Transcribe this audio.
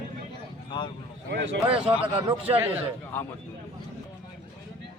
100% નુકસાની છે.